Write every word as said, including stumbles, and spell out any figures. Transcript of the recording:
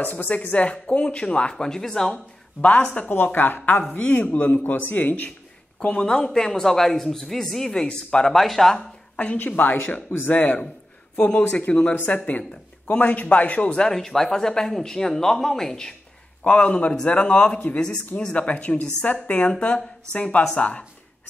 Se você quiser continuar com a divisão, basta colocar a vírgula no quociente. Como não temos algarismos visíveis para baixar, a gente baixa o zero. Formou-se aqui o número setenta. Como a gente baixou o zero, a gente vai fazer a perguntinha normalmente. Qual é o número de zero a nove, que vezes quinze dá pertinho de setenta, sem passar?